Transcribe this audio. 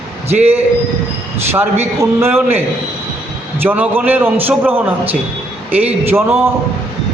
যে সার্বিক উন্নয়নে জনগণের অংশগ্রহণ আছে, এই জন।